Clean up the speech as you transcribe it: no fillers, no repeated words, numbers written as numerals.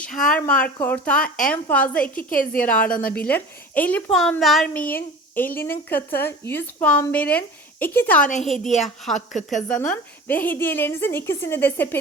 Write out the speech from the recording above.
Her marka ortağı en fazla iki kez yararlanabilir. 50 puan vermeyin. 50'nin katı 100 puan verin. İki tane hediye hakkı kazanın ve hediyelerinizin ikisini de sepete